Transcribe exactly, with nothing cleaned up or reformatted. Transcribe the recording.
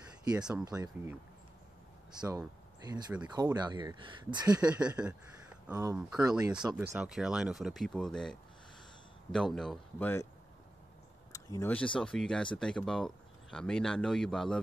He has something planned for you. So, man, it's really cold out here. um, currently in Sumter, South Carolina, for the people that don't know. But, you know, it's just something for you guys to think about. I may not know you, but I love